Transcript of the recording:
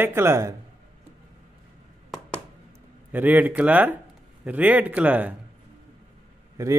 Color, red color, red color.